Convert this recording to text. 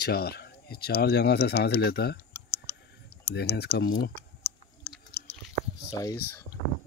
चार, ये चार जगह से सांस लेता है। देखें इसका मुंह, साइज़।